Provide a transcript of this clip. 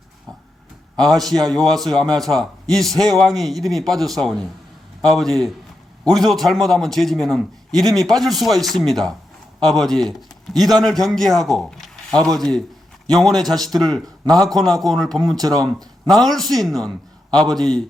아하시야, 요아스, 아마사 이 세 왕이 이름이 빠졌사오니 아버지 우리도 잘못하면 죄지면은 이름이 빠질 수가 있습니다. 아버지 이단을 경계하고 아버지 영혼의 자식들을 낳고 낳고 오늘 본문처럼 낳을 수 있는 아버지.